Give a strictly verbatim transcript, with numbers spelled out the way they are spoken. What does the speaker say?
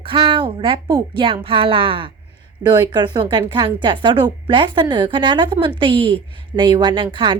ข้าวและปลูกยางพารา โดยกระทรวงการคลังจะสรุปและเสนอคณะรัฐมนตรีในวันอังคาร